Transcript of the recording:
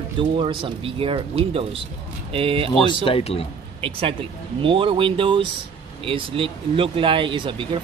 Doors and bigger windows. More also, stately. Exactly. More windows is look like it's a bigger.